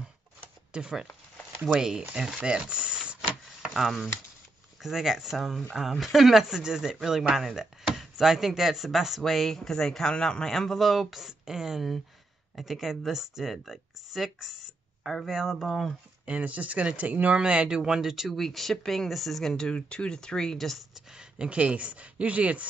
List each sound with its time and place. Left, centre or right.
0.7 s speech: right
3.7 s speech: centre
9.7 s speech: centre
10.1 s speech: left
10.4 s speech: centre
12.5 s speech: centre
15.6 s speech: centre
16.3 s speech: right
17.4 s speech: right; by 18.3 s centre
18.3 s speech: centre
19.7 s speech: left
20.5 s speech: centre
20.9 s speech: right